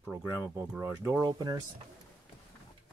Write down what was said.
Programmable garage door openers.